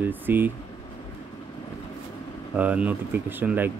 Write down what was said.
Will see a notification like